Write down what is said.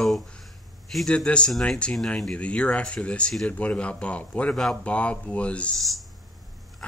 He did this in 1990. The year after this, he did What About Bob? What About Bob was,